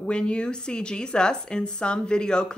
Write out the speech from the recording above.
When you see Jesus in some video